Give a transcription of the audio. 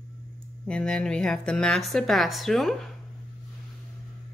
And then we have the master bathroom.